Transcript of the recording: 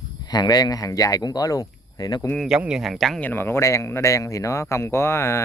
Hàng đen, hàng dài cũng có luôn, thì nó cũng giống như hàng trắng nhưng mà nó có đen, nó đen thì nó không có.